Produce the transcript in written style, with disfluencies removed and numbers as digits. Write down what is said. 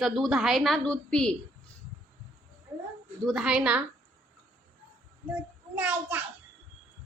दूध आहे ना, दूध पी. दूध आहे ना? दूध नाही जाय.